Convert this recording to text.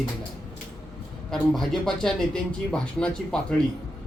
केलेलं आहे. कारण भाजपाच्या नेत्यांची भाषणाची पातळी.